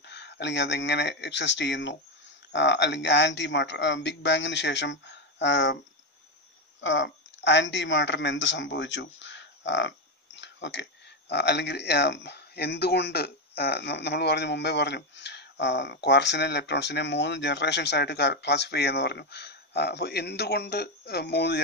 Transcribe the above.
അല്ലെങ്കിൽ അതെങ്ങനെ എക്സിസ്റ്റ് ചെയ്യുന്നു, അല്ലെങ്കിൽ anti matter, big ബാങ്ങിന് ശേഷം ആൻറ്റി മാറ്ററിന് എന്ത് സംഭവിച്ചു, ഓക്കെ, അല്ലെങ്കിൽ എന്തുകൊണ്ട് നമ്മൾ പറഞ്ഞു, മുമ്പേ പറഞ്ഞു, ക്വാർക്സിനെ ലെപ്റ്റോൺസിനെ മൂന്ന് ജനറേഷൻസ് ആയിട്ട് ക്ലാസിഫൈ ചെയ്യാന്ന് പറഞ്ഞു. അപ്പോൾ എന്തുകൊണ്ട് മൂന്ന്?